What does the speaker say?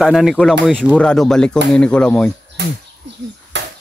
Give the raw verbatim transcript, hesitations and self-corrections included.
Na ni Kulamoy, sigurado balik ko ni Kulamoy.